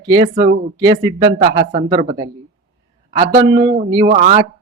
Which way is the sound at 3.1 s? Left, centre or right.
Centre.